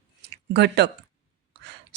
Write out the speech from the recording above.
घटक.